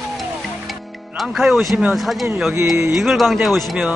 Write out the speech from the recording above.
랑카에 오시면 사진 여기 이글 광장에 오시면.